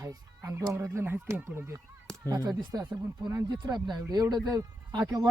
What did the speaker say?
आणि डोंगरातलं नाहीच काही पडून देत. आता दिसतं असं पण पुन्हा जित्राप नाही एवढं एवढं जर आख्या.